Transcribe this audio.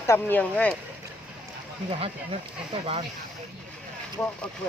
ตำเมียงให้ มันจะหากินนะโต๊ะบาน บอกเอาถ้วย